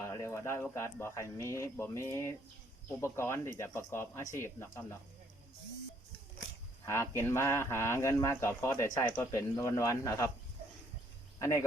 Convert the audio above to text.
เรียกว่าด้อยโอกาส บ่ใค่มี บ่มีอุปกรณ์ตี้จะประกอบอาชีพนะครับเนาะ หากิ๋นมา หาเงินมาก็พอได้ใช้ไปเป๋นวันๆ นะครับ อันนี้ก